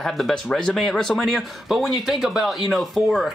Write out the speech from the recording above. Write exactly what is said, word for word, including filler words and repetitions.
have the best resume at WrestleMania, but when you think about, you know, four